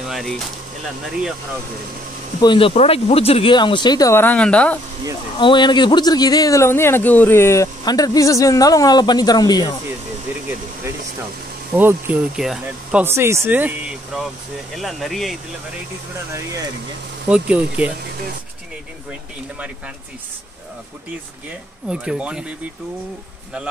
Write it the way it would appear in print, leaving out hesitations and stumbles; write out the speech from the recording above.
மாதிரி எல்லாம் நிறைய ஃப்ராக் இருக்கு. இப்போ இந்த ப்ராடக்ட் பிடிச்சிருக்கு, அவங்க ஸ்ட்ரைட்டாக வராங்கண்டா, அவங்க எனக்கு இது பிடிச்சிருக்கு, இதே இதில் வந்து எனக்கு ஒரு 100 பீசஸ் வேணும்னாலும் உங்களால் பண்ணி தர முடியும். எஸ், இருக்குது, ready stock. Okay, puff size. Frocks எல்லாம் நிறைய, இதுல வெரைட்டிஸ் கூட நிறைய இருக்கு. ஓகே ஓகே வந்துட்டு 16, 18, 20 இந்த மாதிரி fancies குட்டீஸ்க்கு. Okay. Born baby to நல்லா.